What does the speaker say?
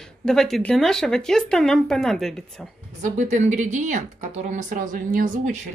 Давайте для нашего теста нам понадобится забытый ингредиент, который мы сразу не озвучили.